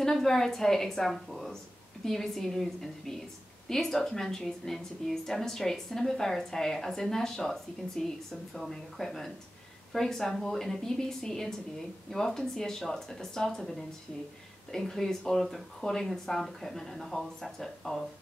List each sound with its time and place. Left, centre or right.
0.0 s a woman's voice: centre